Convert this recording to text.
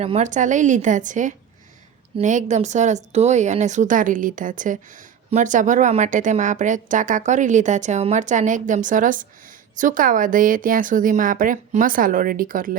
મરચાં લઈ લીધા છે ને એકદમ સરસ ધોઈ અને સુધારી લીધા છે. મરચાં ભરવા માટે તેમાં આપણે ચાકા કરી લીધા છે. હવે મરચાંને એકદમ સરસ સુકાવા દઈએ, ત્યાં સુધીમાં આપણે મસાલો રેડી કરી લઈએ.